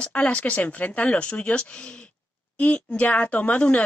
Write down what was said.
A las que se enfrentan los suyos y ya ha tomado una